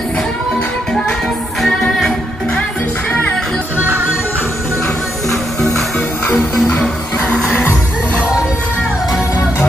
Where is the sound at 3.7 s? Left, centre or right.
Right.